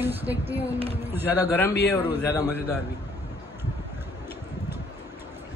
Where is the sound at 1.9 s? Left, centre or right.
Centre.